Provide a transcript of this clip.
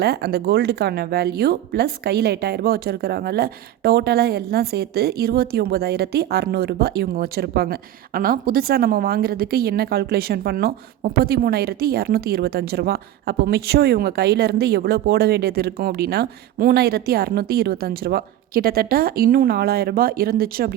அந்த கோல்டுக்கான value plus கையில் 8,000 ரூபாய் வச்சுருக்கிறாங்கல்ல, டோட்டலாக எல்லாம் சேர்த்து 29,600 ரூபாய் இவங்க வச்சுருப்பாங்க. ஆனால் புதுசாக நம்ம வாங்குறதுக்கு என்ன கால்குலேஷன் பண்ணோம்? 33,225 ரூபா. அப்போ மிச்சம் இவங்க கையிலேருந்து எவ்வளோ போட வேண்டியது இருக்கும் அப்படின்னா 3,625 ரூபா. கிட்டத்தட்ட இன்னும் 4,000 ரூபாய் இருந்துச்சு.